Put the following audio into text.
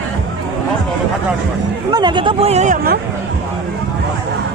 你们两个都不会游泳吗？